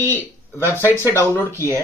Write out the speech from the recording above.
Website से download किए हैं।